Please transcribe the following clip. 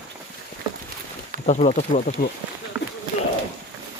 Atas dulu, atas dulu, atas dulu.